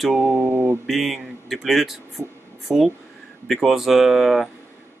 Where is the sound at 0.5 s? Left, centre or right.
Right.